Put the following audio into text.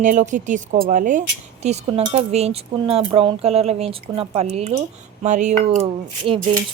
గిన్నెలోకి తీసుకోవాలి. తీసుకున్నాక వేయించుకున్న బ్రౌన్ కలర్లో వేయించుకున్న పల్లీలు మరియు.